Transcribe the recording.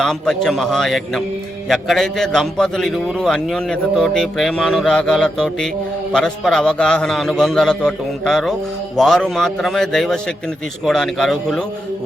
దాంపత్య మహాయజ్ఞం. ఎక్కడైతే దంపతులు ఇరువురు అన్యోన్యతతోటి, ప్రేమానురాగాలతోటి, పరస్పర అవగాహన అనుబంధాలతోటి ఉంటారో వారు మాత్రమే దైవశక్తిని తీసుకోవడానికి అర్హులు.